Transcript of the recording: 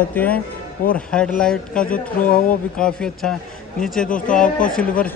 हैं और हेडलाइट का जो थ्रो है वो भी काफ़ी अच्छा है। नीचे दोस्तों आपको सिल्वर।